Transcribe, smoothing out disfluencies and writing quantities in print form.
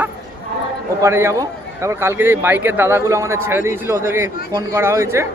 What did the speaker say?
ওপারে যাব। তারপর কালকে যে বাইকের দাদাগুলো আমাদের ছেড়ে দিয়েছিল ওদেরকে ফোন করা হয়েছে।